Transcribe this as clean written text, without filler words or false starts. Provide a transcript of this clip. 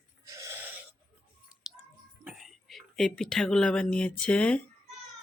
এই পিঠাগুলা বানিয়েছে।